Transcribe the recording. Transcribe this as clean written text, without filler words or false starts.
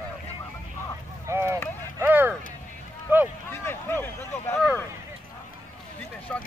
Irv, go. Defense, defense. Let's go, guys. Irv. Defense, sharp.